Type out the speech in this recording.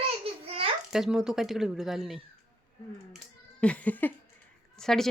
त्याच्यामुळे तू काय तिकडे व्हिडिओ आली नाही. साडीचे.